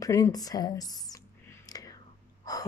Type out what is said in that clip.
Princess.